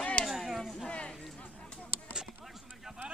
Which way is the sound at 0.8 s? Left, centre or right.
Left.